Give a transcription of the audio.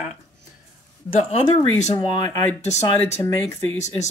The other reason why I decided to make these is